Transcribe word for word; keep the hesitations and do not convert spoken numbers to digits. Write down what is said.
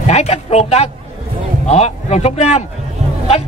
Cải cách ruột đất. Đó, rồi trong Nam. Tất.